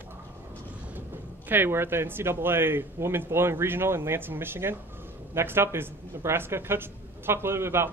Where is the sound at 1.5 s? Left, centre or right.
Right.